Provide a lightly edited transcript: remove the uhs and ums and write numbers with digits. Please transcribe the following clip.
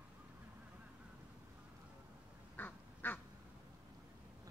(no speech)